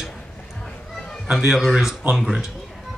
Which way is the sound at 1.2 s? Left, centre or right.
Centre.